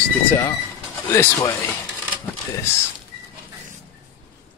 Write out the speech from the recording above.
It out this way, like this.